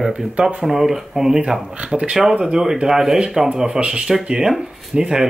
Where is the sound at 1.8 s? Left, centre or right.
Right.